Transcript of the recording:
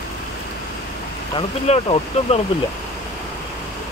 തണുപ്പില്ല കേട്ടോ, ഒട്ടും തണുപ്പില്ല.